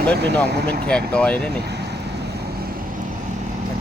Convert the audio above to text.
เบิดพี่น้องบ่แม่นแขกดอยเด้นี่